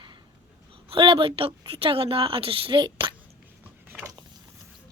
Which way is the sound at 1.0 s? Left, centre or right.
Right.